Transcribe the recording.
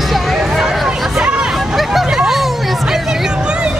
Oh, you scared me.